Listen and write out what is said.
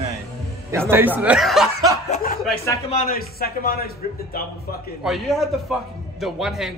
It's decent. Wait, Sacamano's ripped the double fucking. Oh, you had the fucking the one hand.